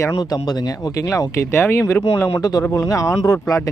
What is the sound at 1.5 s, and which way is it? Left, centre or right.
Speech, left.